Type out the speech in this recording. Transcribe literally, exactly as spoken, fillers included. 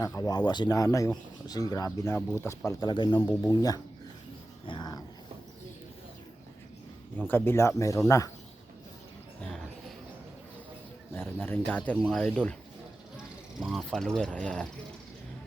Kawawa si nanay oh. Kasi grabe na butas pala talaga ng bubong niya. Yan. Yung kabila meron na. Yan. Meron na rin gutter mga idol. Mga follower. Ayan.